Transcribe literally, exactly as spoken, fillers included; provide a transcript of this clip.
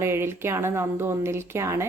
ഏഴിലേക്കാണ്, Nandu ഒന്നിലേക്കാണ്.